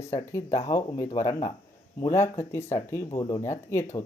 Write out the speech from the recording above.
साठी 10 उमेदवारांना मुलाखतीसाठी बोलवण्यात येत होतं.